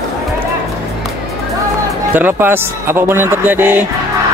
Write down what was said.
Terlepas apapun yang terjadi.